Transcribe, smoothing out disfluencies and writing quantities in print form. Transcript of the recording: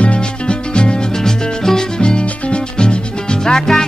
Saca.